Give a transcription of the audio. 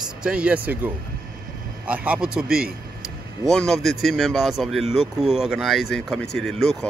10 years ago, I happened to be one of the team members of the local organizing committee, the local.